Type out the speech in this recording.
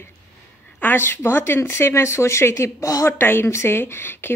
आज बहुत दिन से मैं सोच रही थी, बहुत टाइम से, कि।